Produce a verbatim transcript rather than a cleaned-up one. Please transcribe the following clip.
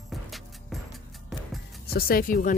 So say if you were gonna